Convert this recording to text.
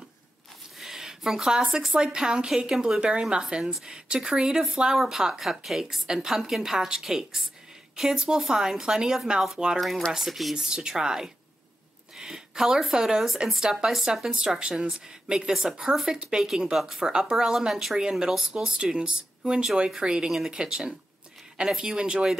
From classics like pound cake and blueberry muffins to creative flower pot cupcakes and pumpkin patch cakes, kids will find plenty of mouth-watering recipes to try. Color photos and step-by-step instructions make this a perfect baking book for upper elementary and middle school students who enjoy creating in the kitchen. And if you enjoy